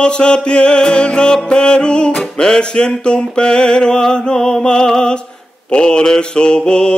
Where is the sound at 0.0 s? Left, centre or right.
Left.